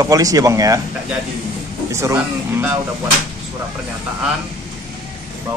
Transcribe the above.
Polisi ya, Bang, ya? Tidak jadi. Disuruh. Cuman kita udah buat surat pernyataan.